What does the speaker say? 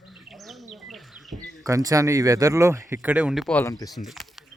కంచాని ఈ వెదర్లో ఇక్కడే ఉండిపోవాలనిపిస్తుంది.